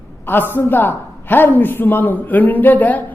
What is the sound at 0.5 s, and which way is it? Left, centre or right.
Speech, left.